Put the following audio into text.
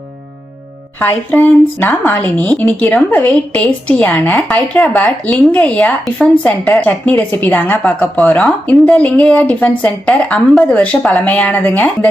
Hi friends, நான் மாலினி. இன்னைக்கு ரொம்பவே டேஸ்டியான Hyderabad Lingaiah tiffin centre chutney recipe தாங்க பார்க்க போறோம். இந்த லிங்கையா டிஃபன் சென்டர் 50 வருஷம் பழமையானதுங்க. இந்த